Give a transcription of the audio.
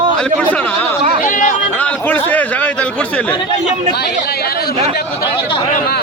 ಅಲ್ಲಿ ಕುಡ್ಸೋಣ ಅಣ್ಣ, ಅಲ್ಲಿ ಕುಡ್ಸಿ, ಜಾಗ ಐತೆ, ಅಲ್ಲಿ ಕುಡ್ಸಿ ಅಲ್ಲಿ.